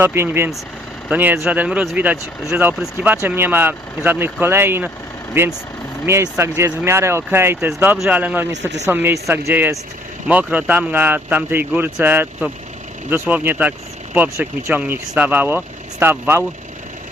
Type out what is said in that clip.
Stopień, więc to nie jest żaden mróz. Widać, że za opryskiwaczem nie ma żadnych kolejn, więc w miejscach, gdzie jest w miarę ok, to jest dobrze, ale no niestety są miejsca, gdzie jest mokro. Tam na tamtej górce to dosłownie tak w poprzek mi ciągnik stawał.